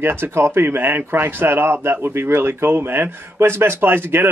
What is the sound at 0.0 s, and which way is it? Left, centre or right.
Speech, right.